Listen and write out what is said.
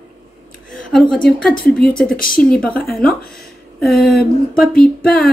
Alors غادي نقاد في البيوت داكشي اللي باغا أنا، papier peint.